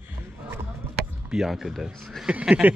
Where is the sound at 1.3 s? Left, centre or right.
Centre.